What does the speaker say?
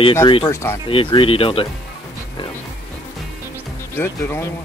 Not the first time. They get greedy, don't they? Yeah. Do it. Do it only one.